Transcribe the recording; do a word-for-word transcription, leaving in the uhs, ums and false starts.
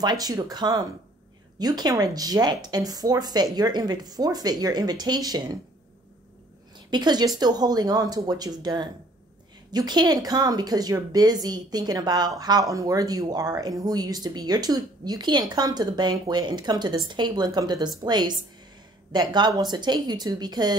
Invite you to come. You can reject and forfeit your invi- forfeit your invitation because you're still holding on to what you've done. You can't come because you're busy thinking about how unworthy you are and who you used to be. You're too, you can't come to the banquet and come to this table and come to this place that God wants to take you to because